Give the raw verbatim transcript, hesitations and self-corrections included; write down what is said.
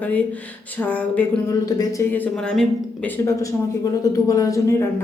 শাক, বেগুনগুলো তো বেঁচেই গেছে। মানে আমি বেশিরভাগটা সময় কী বলো তো, দুবেলার জন্যই রান্না।